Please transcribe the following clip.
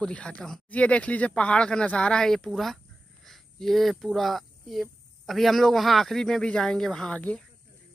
दिखाता हूँ। ये देख लीजिए पहाड़ का नज़ारा है ये पूरा, ये अभी हम लोग वहाँ आखिरी में भी जाएंगे वहाँ आगे।